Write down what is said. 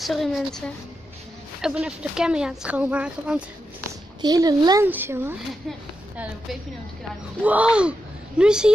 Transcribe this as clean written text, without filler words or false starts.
Sorry mensen. Ik ben even de camera aan het schoonmaken, want die hele lens, jongen. Ja, de pepino is klein. Wow, nu zie